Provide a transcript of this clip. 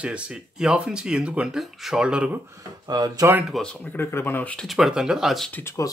చేసి ఈ half inch ఎందుకంటే షోల్డర్ జాయింట్ కోసం, ఇక్కడ మనం స్టిచ్ పెడతాం కదా, ఆ స్టిచ్ కోసం.